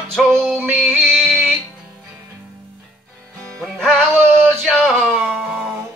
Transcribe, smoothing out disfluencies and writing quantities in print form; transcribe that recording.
Told me when I was young.